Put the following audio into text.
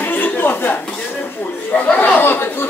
Розуклон, де?